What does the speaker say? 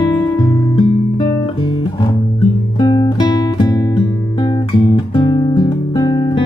(no speech)